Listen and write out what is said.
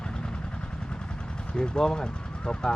คือบ่ว่างั้นเขาปลา